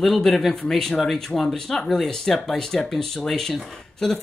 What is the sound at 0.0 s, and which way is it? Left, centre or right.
Speech, centre.